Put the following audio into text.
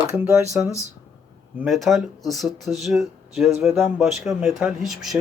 Farkındaysanız metal ısıtıcı cezveden başka metal hiçbir şey.